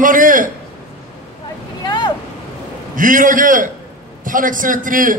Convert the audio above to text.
만이 유일하게 탄핵 세력들이.